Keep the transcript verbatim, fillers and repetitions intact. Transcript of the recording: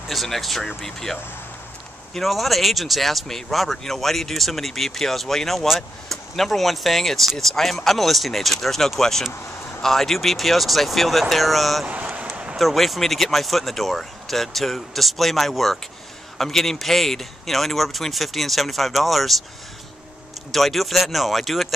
Is an exterior B P O. You know, a lot of agents ask me, Robert, you know, why do you do so many B P Os? Well, you know what? Number one thing, it's, it's I am, I'm a listing agent. There's no question. Uh, I do B P Os 'cause I feel that they're, uh, they're a way for me to get my foot in the door, to, to display my work. I'm getting paid, you know, anywhere between fifty and seventy-five dollars. Do I do it for that? No, I do it.